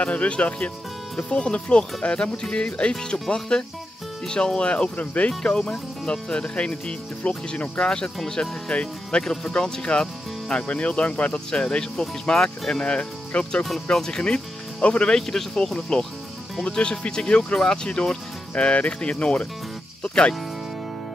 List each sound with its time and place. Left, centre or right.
0.0 s speech: left
5.4 s speech: centre; by 7.8 s left
7.8 s speech: centre
11.2 s speech: centre
15.1 s speech: centre